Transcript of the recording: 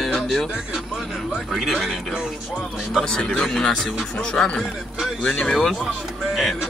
21 deyò? Li kite 21 deyò. Mwen se granmoun ase pou l fon chwa menm. Ou gen nimewo l? Yeah.